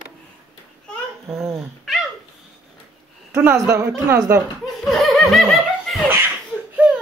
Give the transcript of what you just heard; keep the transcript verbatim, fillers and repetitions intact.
হ্যাঁ, একটু নাচ দাও, একটু নাচ দাও।